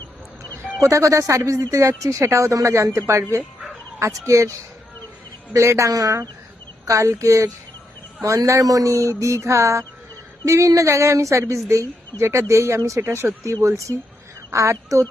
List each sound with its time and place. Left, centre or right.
0.4 s a sound: left
0.8 s speech: right
4.0 s speech: right
5.5 s speech: right